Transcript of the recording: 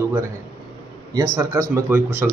जादूगर है। यह सर्कस में कोई कुशल।